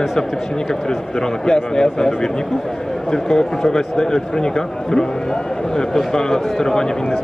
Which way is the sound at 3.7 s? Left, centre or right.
Centre.